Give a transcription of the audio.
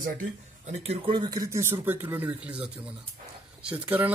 साठी आणि किरकोळ विक्री 30 रुपये किलोने विकली जाते म्हणा. शेतकऱ्यांना.